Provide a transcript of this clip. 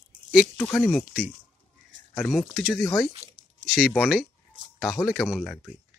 একটুখানি মুক্তি, আর মুক্তি যদি হয় সেই বনে, তাহলে কেমন লাগবে?